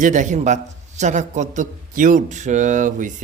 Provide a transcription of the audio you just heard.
যে দেখেন বাচ্চাটা কত কিউট হয়েছে।